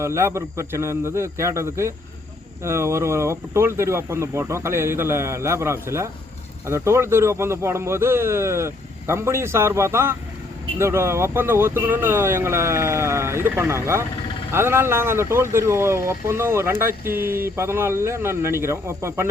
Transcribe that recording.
Labour பிரச்சனை இருந்தது. கேட்டதுக்கு ஒரு டோல் தெரிவு ஒப்பந்தம் போட்டோம் இதில் லேபர் ஆஃபீஸில். அந்த டோல் தெரிவு ஒப்பந்தம் போடும்போது கம்பெனி சார்பாக தான் இந்த ஒப்பந்தம் ஒத்துக்கணும்னு எங்களை இது பண்ணாங்க. அதனால் நாங்கள் அந்த டோல் தெரிவு ஒப்பந்தம் 2014 நான் நினைக்கிறேன்.